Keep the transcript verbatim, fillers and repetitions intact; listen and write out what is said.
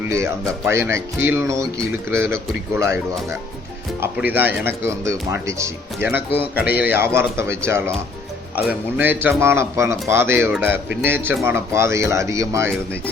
அந்த பையனை கீழ் நோக்கி இழுக்கிறதுல குறிக்கோள் ஆகிடுவாங்க. அப்படி தான் எனக்கு வந்து மாட்டிச்சு. எனக்கும் கடையில் வியாபாரத்தை வச்சாலும் அது முன்னேற்றமான ப பாதையை விட பின்னேற்றமான பாதைகள் அதிகமாக இருந்துச்சு.